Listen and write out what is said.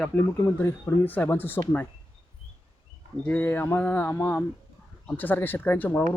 आपले मुख्यमंत्री फडणवीस साहेबांचं स्वप्न आहे, म्हणजे आम्हाला आमच्यासारख्या शेतकऱ्यांच्या मुळावर.